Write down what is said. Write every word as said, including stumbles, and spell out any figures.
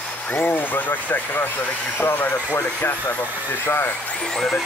Oh, Benoît qui s'accroche avec Richard dans le trois et le quatre, ça va coûter cher. On avait